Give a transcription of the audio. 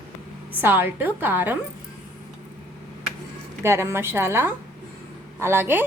Salt, కారం, గరం మసాలా, అలాగే.